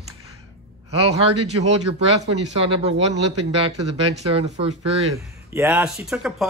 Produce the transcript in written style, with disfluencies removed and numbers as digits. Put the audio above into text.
How hard did you hold your breath when you saw number 1 limping back to the bench there in the first period? Yeah, she took a puck.